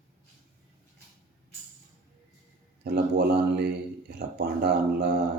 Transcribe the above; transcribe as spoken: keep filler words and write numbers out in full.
ह्याला बॉल आणले, ह्याला पांडा आणला.